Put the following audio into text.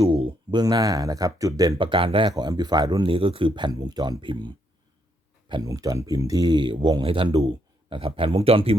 อยู่เบื้องหน้านะครับ จุดเด่นประการแรกของ Amplifier รุ่นนี้ก็คือแผ่นวงจรพิมพ์ แผ่นวงจรพิมพ์ที่วงให้ท่านดูนะครับ แผ่นวงจรพิมพ์